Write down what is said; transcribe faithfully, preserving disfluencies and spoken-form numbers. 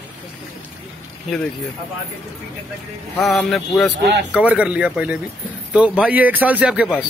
ये देखिए, हाँ हमने पूरा इसको कवर कर लिया पहले भी। तो भाई ये एक साल से आपके पास?